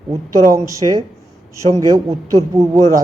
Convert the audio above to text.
উত্তর অংশের সঙ্গে উত্তর পূর্ব।